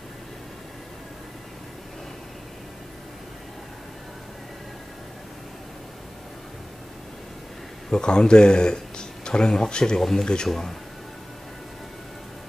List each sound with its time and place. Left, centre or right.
7.9 s speech: left